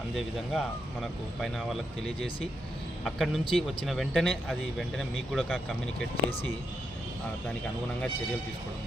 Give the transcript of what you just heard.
అందే విధంగా మనకు పైన వాళ్ళకి తెలియజేసి అక్కడి నుంచి వచ్చిన వెంటనే అది వెంటనే మీకు కూడా కమ్యూనికేట్ చేసి దానికి అనుగుణంగా చర్యలు తీసుకోవడం.